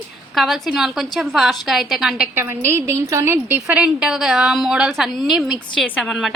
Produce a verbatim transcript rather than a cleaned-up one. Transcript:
కావాల్సిన వాళ్ళు కొంచెం ఫాస్ట్గా అయితే కాంటాక్ట్ అవ్వండి. దీంట్లోనే డిఫరెంట్ మోడల్స్ అన్నీ మిక్స్ చేసామన్నమాట.